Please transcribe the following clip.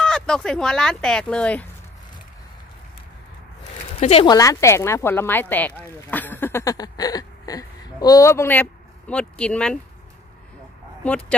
ตกใส่หัวล้านแตกเลย ไม่ใช่หัวล้านแตกนะ ผลไม้แตก โอ้ย พวกแน่ มดกินมัน มดเจ